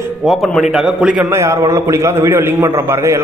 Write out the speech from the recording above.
Open பண்ணிட்டாங்க. குளிக்கணும்னா யார் வேணாலும் குளிக்கலாம். அந்த வீடியோ லிங்க் பண்ணுறேன் பாருங்க.